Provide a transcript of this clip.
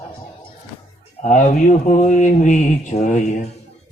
આવ્યું હોય વિજય.